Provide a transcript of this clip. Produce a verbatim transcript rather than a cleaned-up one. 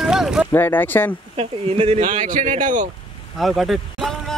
Right, action. Action. Cut.